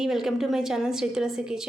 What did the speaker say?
Welcome to my channel Sri Tulasi kitchen.